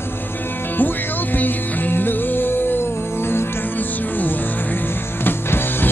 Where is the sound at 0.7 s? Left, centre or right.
Left.